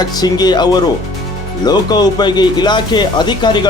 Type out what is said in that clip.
ಸಿಂಗಿ ಅವರು ಲೋಕೋಪಯೋಗಿ ಇಲಾಖೆ ಅಧಿಕಾರಿಗಳ.